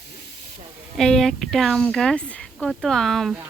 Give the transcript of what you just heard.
এই একটা আম গাছ, কত আম।